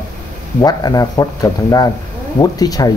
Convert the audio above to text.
วัดอนาคตกับทางด้านวุฒิชัย